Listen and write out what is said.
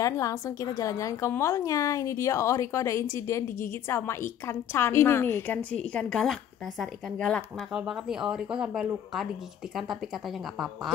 Dan langsung kita jalan-jalan ke mallnya. Ini dia Oriko ada insiden digigit sama ikan channa. Ini nih ikan galak, dasar ikan galak. Nakal banget nih Oriko sampai luka digigit ikan, tapi katanya nggak apa-apa.